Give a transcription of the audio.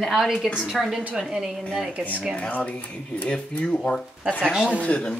The outie gets turned into an innie and then it gets skimmed. An outie, if you are talented